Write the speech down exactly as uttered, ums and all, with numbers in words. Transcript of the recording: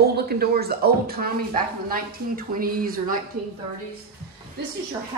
Old looking doors, the old timey back in the nineteen twenties or nineteen thirties. This is your house.